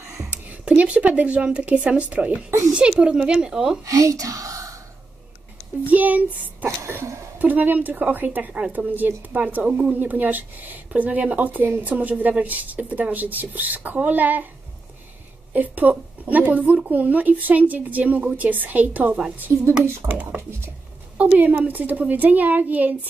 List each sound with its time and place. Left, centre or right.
0.3 s a woman's voice: right
3.8 s speech: right
5.9 s a woman's voice: right
6.6 s a sound: right
7.3 s a woman's voice: right
15.5 s a woman's voice: right